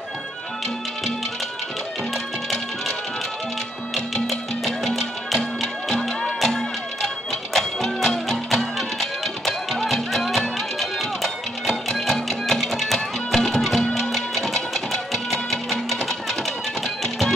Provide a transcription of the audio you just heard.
(no speech)